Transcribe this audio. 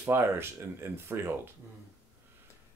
Fires in Freehold.